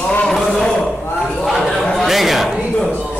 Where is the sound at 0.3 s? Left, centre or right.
Centre.